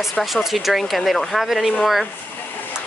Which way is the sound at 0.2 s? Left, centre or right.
Centre.